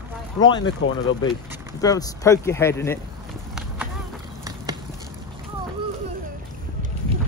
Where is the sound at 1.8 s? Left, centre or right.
Centre.